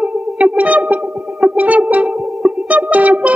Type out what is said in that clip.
(no speech)